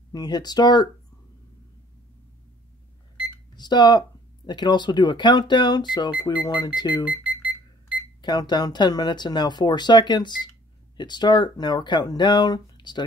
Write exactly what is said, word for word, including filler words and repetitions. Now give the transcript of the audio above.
And you hit start, stop. It can also do a countdown, so if we wanted to count down ten minutes and now four seconds, hit start. Now we're counting down. Instead